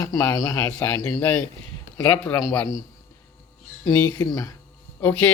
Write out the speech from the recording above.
ากมายมหาศาลถึงได้ รับรางวัล นี้ขึ้นมา โอเค